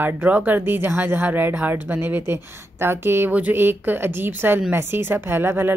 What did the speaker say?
Draw कर दी जहाँ जहाँ रेड हार्ट्स बने हुए थे, ताकि वो जो एक अजीब सा मैसी सा फैला फैला।